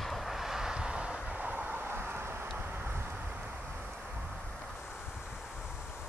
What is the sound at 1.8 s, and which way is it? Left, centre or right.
Vehicle, right.